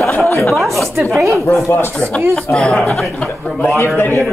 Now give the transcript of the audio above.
Robust debate. Robust. Excuse me. That even